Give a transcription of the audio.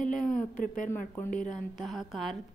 Prepare ಮಾಡ್ಕೊಂಡಿರೋಂತಹ ಖಾರದ.